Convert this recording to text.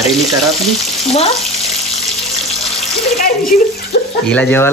हरेली करा आपली. मग काय? हिला जेवायला.